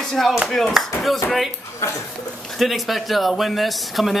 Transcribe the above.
How it feels. It feels great. Didn't expect to win this coming